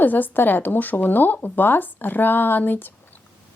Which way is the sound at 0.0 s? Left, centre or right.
Left.